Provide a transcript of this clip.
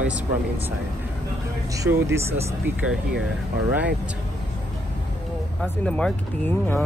Noise from inside through this speaker here. All right. So, as in the marketing,